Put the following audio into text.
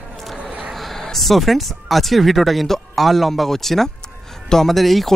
So friends, আজকের ভিডিওটা কিন্তু আর লম্বা করছি না। তো আমাদের এই